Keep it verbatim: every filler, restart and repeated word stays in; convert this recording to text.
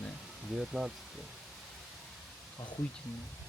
девятнадцатые. Охуительные.